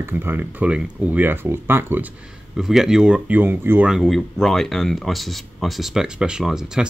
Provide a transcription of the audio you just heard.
Component pulling all the airfoils backwards. If we get your yaw angle right, and I suspect Specialized have tested